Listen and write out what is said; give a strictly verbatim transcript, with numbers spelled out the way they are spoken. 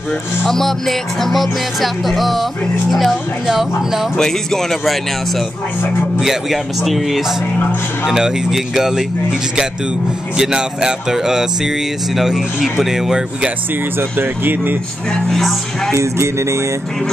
I'm up next. I'm up next after, uh, you know, you know, you know. Wait, he's going up right now, so we got we got Mysterious. You know, he's getting gully. He just got through getting off after uh Serious. You know, he, he put in work. We got Serious up there getting it. He was getting it in.